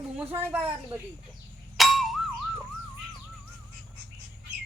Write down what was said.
બૂમો શાની પાડે આટલી બધી?